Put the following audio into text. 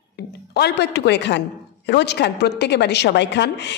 অল্প একটু করে খান, রোজ খান, প্রত্যেকে বাড়ির সবাই খান।